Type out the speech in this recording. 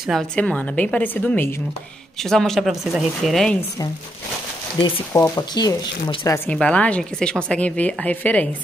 Final de semana, bem parecido mesmo. Deixa eu só mostrar pra vocês a referência desse copo aqui. Deixa eu mostrar assim a embalagem, que vocês conseguem ver a referência.